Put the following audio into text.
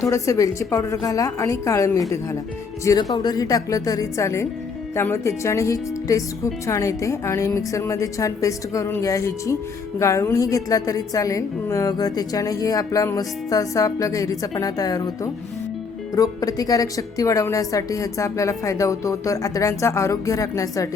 थोडंसं वेलची पावडर घाला आणि काळं मीठ घाला. जिरं पावडरही टाकलं तरी चालेल, त्यामुळे त्याच्याने ही टेस्ट खूप छान येते. आणि मिक्सरमध्ये छान पेस्ट करून घ्या ह्याची, गाळूनही घेतला तरी चालेल. मग त्याच्यानेही आपला मस्त असा आपला कैरीचा पन्हा तयार होतो. रोगप्रतिकारक शक्ती वाढवण्यासाठी ह्याचा आपल्याला फायदा होतो, तर आतड्यांचा आरोग्य राखण्यासाठी.